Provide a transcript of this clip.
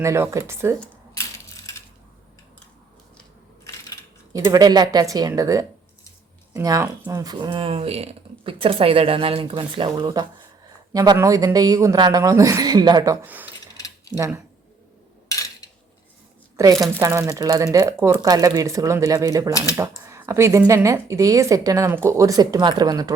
Lockets ഇതിവിടെ എല്ലാം attach ചെയ്യേണ്ടത്. ഞാൻ പിക്ചർ സൈഡ് ഇടാം, എന്നാലേ നിങ്ങൾക്ക് മനസ്സിലാവുള്ളൂ കേട്ടോ. ഞാൻ പറഞ്ഞു ഇതിന്റെ ഈ കുന്ത്രാണ്ടങ്ങളൊന്നും ഇതിലില്ല കേട്ടോ. ഇതാണ് ഇത്ര ഐറ്റംസാണ് വന്നിട്ടുള്ളത്. അതിന്റെ കോർക്കല്ല ബീഡ്സുകളും ഇതിൽ അവൈലബിൾ ആണ് കേട്ടോ. അപ്പോൾ ഇതിന്റെ തന്നെ ഇതേ സെറ്റ് തന്നെ നമുക്ക് ഒരു സെറ്റ് മാത്രമേ വന്നിട്ടുള്ളൂ.